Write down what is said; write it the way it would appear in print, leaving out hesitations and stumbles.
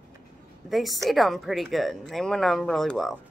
They stayed on pretty good. They went on really well.